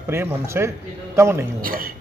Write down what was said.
प्रेम हमसे कम नहीं होगा।